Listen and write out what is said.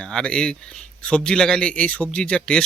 আর এই সবজি লাগাইলে এই সবজির যা টেস্ট।